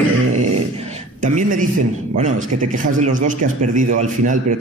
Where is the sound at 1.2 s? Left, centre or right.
Right.